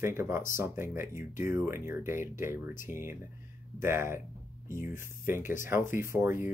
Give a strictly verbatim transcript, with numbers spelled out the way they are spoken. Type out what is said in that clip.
Think about something that you do in your day-to-day routine that you think is healthy for you.